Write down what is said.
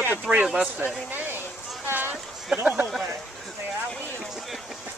The three of us said. Huh? You don't hold back. Yeah, I will.